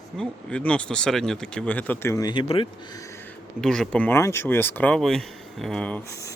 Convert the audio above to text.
Ну, відносно середньо такий вегетативний гібрид. Дуже помаранчевий, яскравий. В